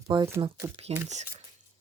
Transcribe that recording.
Наступають на Куп'янськ.